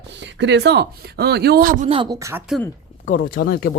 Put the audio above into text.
그래서 요 화분하고 같은 거로 저는 이렇게.